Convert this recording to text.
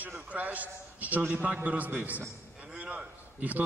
Should have crashed, що літак би розбився. And who knows? І хто